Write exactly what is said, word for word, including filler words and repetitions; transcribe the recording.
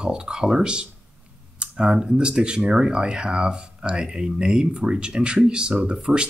Called colors. And in this dictionary, I have a, a name for each entry. So the first